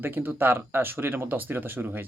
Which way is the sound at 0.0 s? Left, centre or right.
Right.